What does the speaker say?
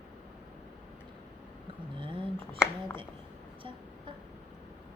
이거는 조심해야 돼. 자.